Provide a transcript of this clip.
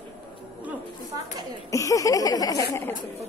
Loh, dipakai ya?